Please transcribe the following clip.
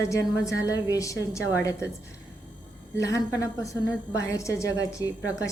जन्म झाला वेश्यांच्या वाड्यातच. लहानपणापासूनच बाहेरच्या जगाची, प्रकाश.